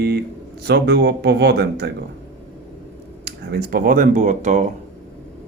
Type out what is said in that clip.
Co było powodem tego? A więc powodem było to,